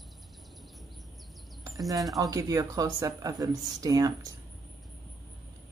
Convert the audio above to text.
And then I'll give you a close-up of them stamped.